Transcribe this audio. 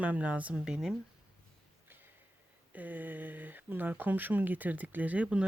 Lazım benim. Bunlar komşumun getirdikleri. Bunlar.